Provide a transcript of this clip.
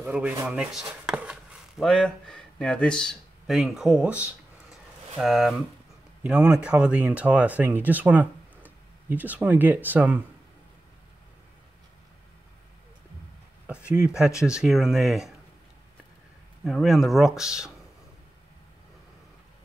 That'll be my next layer. Now this being coarse, you don't want to cover the entire thing. You just want to get a few patches here and there. Now around the rocks.